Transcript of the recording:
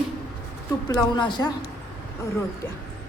तूप लावून अशा रोट्या.